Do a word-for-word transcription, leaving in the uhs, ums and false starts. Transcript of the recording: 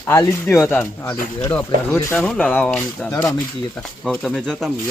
આલી જ દ્યો તાન. આલી દે. હેડો આપણે. રોજ તાન શું લડાવવાનું તાન? હેડો, અમે જઈએ તાર. હવે તમે જોતા.